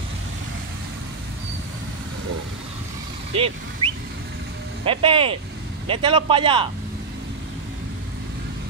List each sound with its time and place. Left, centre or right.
3.3 s a man's voice: centre